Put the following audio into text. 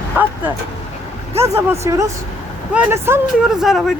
Attı. Gaza basıyoruz. Böyle sallıyoruz arabayı.